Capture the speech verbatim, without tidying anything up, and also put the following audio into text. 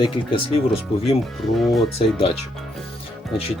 Декілька слів розповім про цей датчик. Значить,